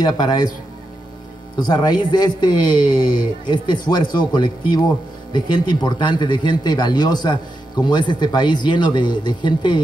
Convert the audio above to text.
Para eso. Entonces, a raíz de este esfuerzo colectivo de gente importante, de gente valiosa, como es este país lleno de gente.